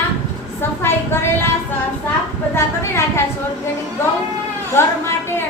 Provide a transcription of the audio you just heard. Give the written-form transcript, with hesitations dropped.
સફાઈ કરેલા, સાફ બધા કરી નાખ્યા છે ઓર્ગેનિક ઘઉં ઘર માટે.